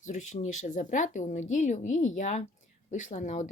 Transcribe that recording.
Зручніше забрати у неділю, і я вийшла на